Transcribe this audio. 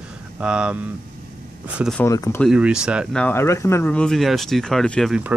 for the phone to completely reset. Now, I recommend removing your SD card if you have any